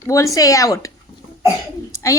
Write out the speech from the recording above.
બોલશે એ આઉટ. અહીંયા.